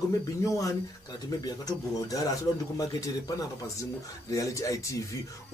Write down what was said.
Maybe nyowani kana kuti maybe yakatogurwa kudhara, asi uda ndikumaketere panapa paZimu Reality ITV.